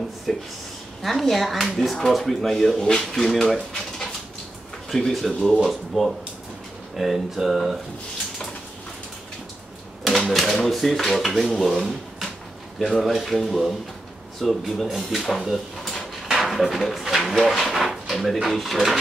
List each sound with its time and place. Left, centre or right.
0.3 s speech: centre
10.0 s speech: centre
15.4 s drawer open or close: centre
17.2 s speech: centre